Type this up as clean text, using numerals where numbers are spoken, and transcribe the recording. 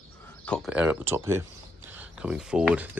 Cockpit area up the top here. Coming forward,